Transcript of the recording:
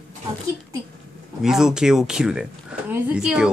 あ、切って。水気を切るね。水気を。